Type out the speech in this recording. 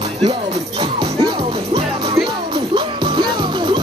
Love me, love me, love me, love me.